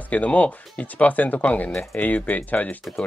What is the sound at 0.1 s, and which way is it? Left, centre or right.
Speech, left.